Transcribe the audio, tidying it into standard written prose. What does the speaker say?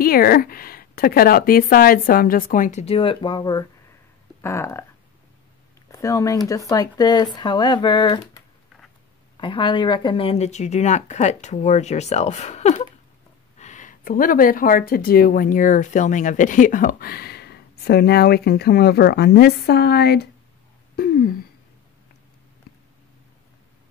Here to cut out these sides, so I'm just going to do it while we're filming just like this. However, I highly recommend that you do not cut towards yourself. It's a little bit hard to do when you're filming a video. So now we can come over on this side.